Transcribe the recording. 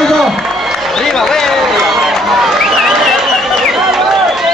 Arriba, güey.